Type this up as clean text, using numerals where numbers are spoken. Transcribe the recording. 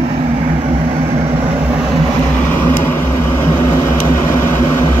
(no speech)